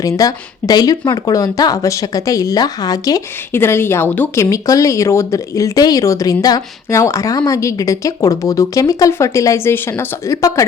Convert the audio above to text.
Dilute ಮಾಡ್ಕೊಳ್ಳುವಂಥ ಅವಶ್ಯಕತೆ ಇಲ್ಲ. ಹಾಗೆ ಇದರಲ್ಲಿ ಯಾವುದು ಕೆಮಿಕಲ್ ಇಲ್ಲದೆ ಇರೋದ್ರಿಂದ ನಾವು ಆರಾಮಾಗಿ ಗಿಡಕ್ಕೆ ಕೊಡ್ಬೋದು. ಕೆಮಿಕಲ್ ಫರ್ಟಿಲೈಸೇಷನ್ನ ಸ್ವಲ್ಪ ಕಡಿಮೆ.